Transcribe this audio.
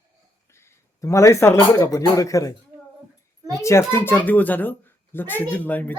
मला विसरलं बरं का, पण एवढं खरं आहे. 3-4 दिवस झालं लक्ष दिलं नाही मी.